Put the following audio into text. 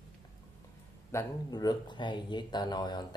Đánh rất hay với Tannoy.